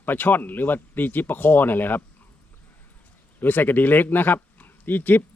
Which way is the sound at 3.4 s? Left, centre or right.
Left.